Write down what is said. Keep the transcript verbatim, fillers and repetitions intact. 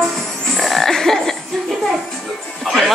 Okay.